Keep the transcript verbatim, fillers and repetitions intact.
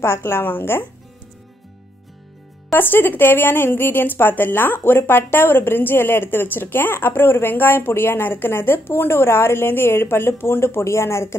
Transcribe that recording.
பார்க்கலாம் வாங்க. ஃபர்ஸ்ட் இதுக்கு தேவையான இன்க்ரீடியன்ட்ஸ் பார்த்துடலாம். ஒரு பட்டை, ஒரு பிரிஞ்சி இலை எடுத்து வச்சுருக்கேன். அப்புறம் ஒரு வெங்காயம் பொடியாக நறுக்குனது, பூண்டு ஒரு ஆறுலேருந்து ஏழு பல்லு பூண்டு பொடியாக நறுக்கு.